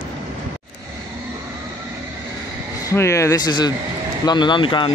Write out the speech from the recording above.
Well, yeah, this is a London Underground.